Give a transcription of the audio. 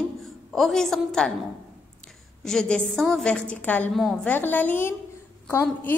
Horizontalement. Je descends verticalement vers la ligne comme